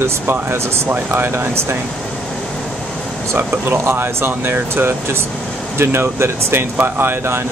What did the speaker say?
This spot has a slight iodine stain. So I put little eyes on there to just denote that it stains by iodine.